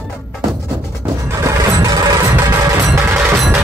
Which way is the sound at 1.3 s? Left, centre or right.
Right.